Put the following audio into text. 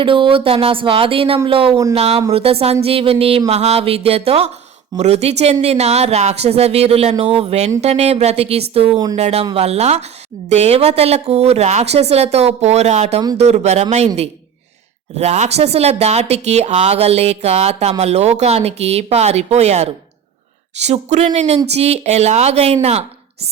తన స్వాధీనంలో ఉన్న మృత సంజీవిని మహావిద్యతో మృతి చెందిన రాక్షస వీరులను వెంటనే బ్రతికిస్తూ ఉండడం వల్ల దేవతలకు రాక్షసులతో పోరాటం దుర్భరమైంది. రాక్షసుల దాటికి ఆగలేక తమ లోకానికి పారిపోయారు. శుక్రుని నుంచి ఎలాగైనా.